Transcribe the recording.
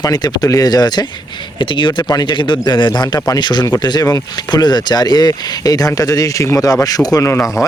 পানিতে তলিয়ে যাচ্ছে। এতে কী করছে, পানিটা কিন্তু ধানটা পানি শোষণ করতেছে এবং ফুলে যাচ্ছে। আর এই ধানটা যদি ঠিকমতো আবার শুকনো না হয়।